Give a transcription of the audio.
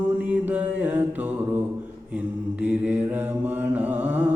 ನಿದಯ ತೋರೋ ಇಂದಿರೆ ರಮಣ.